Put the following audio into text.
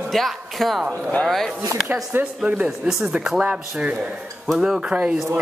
.com. Alright, you can catch this. Look at this. This is the collab shirt with Lil Crazed.